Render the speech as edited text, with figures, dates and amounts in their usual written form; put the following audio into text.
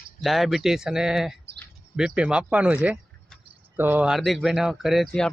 Diabetes અને BP માપવાનું છે. તો હાર્દિકભાઈના ઘરેથી.